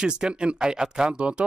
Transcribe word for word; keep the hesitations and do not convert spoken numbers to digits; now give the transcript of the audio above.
Heshiiskan in ay adkaan doonto.